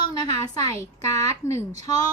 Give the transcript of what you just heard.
องนะคะ ใส่การ์ด 1 ช่อง